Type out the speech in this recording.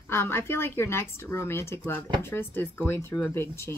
I feel like your next romantic love interest is going through a big change.